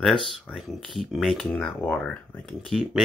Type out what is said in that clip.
This, I can keep making that water. I can keep